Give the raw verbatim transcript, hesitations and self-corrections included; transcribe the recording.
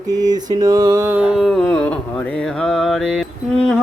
Krishna Hare Hare.